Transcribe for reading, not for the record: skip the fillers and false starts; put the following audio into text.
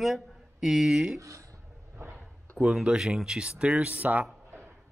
E quando a gente esterçar,